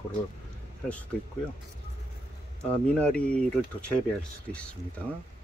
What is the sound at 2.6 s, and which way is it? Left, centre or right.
Speech, centre.